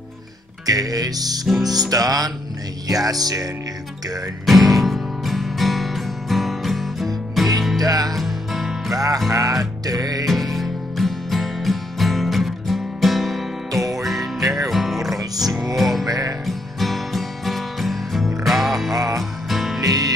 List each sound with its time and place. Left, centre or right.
0.7 s music: right
4.5 s music: centre
7.8 s music: right
8.1 s music: centre
8.9 s music: right
10.2 s music: centre
16.1 s music: right
16.4 s music: centre
19.8 s music: right